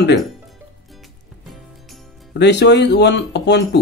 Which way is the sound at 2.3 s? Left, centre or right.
Left.